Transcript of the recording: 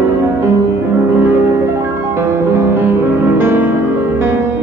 (no speech)